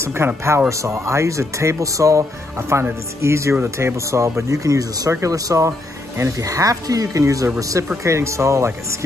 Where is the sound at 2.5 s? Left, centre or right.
Right.